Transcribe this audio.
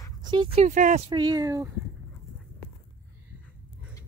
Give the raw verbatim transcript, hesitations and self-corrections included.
She's too fast for you.